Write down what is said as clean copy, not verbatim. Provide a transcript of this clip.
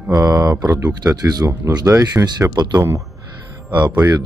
Продукты отвезу нуждающимся, потом поеду.